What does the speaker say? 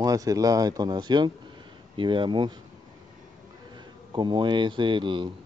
Vamos a hacer la detonación y veamos cómo es el